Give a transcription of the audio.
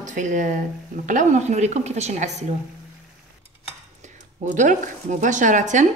نطفي المقله ونروح نوريكم كيفاش نعسلوه. ودرك مباشرة.